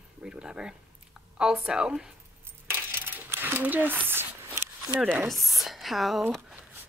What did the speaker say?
Read whatever. Also, can we just notice how